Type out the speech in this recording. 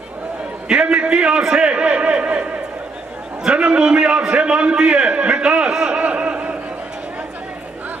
ये मिट्टी आपसे, जन्मभूमि आपसे मांगती है विकास।